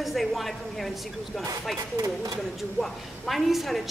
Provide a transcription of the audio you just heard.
They want to come here and see who's going to fight who or who's going to do what. My niece had a